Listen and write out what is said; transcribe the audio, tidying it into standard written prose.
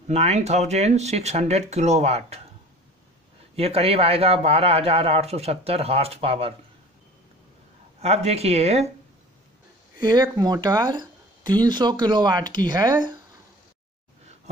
9600 kilowatt, ये करीब आएगा 12,870 हॉर्स पावर। अब देखिए, एक मोटर 300 किलोवाट की है।